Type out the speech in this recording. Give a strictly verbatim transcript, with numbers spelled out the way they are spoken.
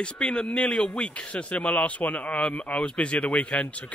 It's been nearly a week since I did my last one. Um, I was busy at the weekend, so